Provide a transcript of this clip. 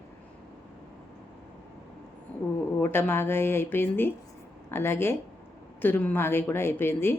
ఊట మాగాయ అయిపోయింది, అలాగే తురుము మాగాయ కూడా అయిపోయింది.